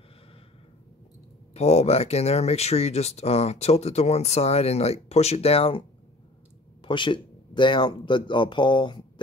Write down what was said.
Pawl back in there. Make sure you just tilt it to one side and like push it down, the pawl